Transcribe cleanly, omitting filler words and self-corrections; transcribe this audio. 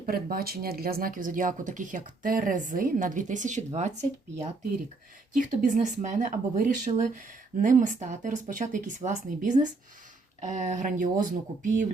Передбачення для знаків зодіаку, таких як Терези, на 2025 рік. Ті, хто бізнесмени або вирішили ними стати, розпочати якийсь власний бізнес, грандіозну купівлю.